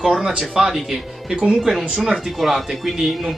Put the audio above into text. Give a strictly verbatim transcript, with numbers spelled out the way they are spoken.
Corna cefaliche, che comunque non sono articolate, quindi non